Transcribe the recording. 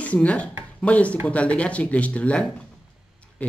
İsimler Majestic Otel'de gerçekleştirilen